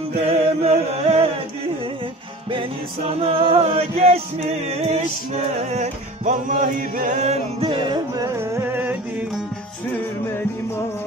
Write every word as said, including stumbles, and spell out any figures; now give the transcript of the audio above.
Demedim, beni sana geçmişler. Vallahi ben demedim, sürmedim.